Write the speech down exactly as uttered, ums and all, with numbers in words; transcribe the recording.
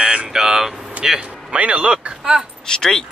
And uh, yeah, Maina, look. Ah. Straight.